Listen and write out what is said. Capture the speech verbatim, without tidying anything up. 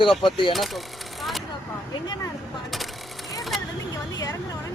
பத்தி என்ன சொல்? பாதுகாப்பா? எங்கண்ணா இருக்கு பாதுகாப்பு? ஏறினதுல இருந்து இங்க வந்து இறங்குறவன.